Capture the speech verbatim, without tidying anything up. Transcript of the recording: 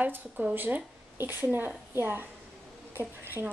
Uitgekozen. Ik vind, uh, ja, ik heb geen.